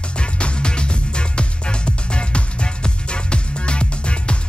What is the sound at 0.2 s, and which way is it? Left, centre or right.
Music, left.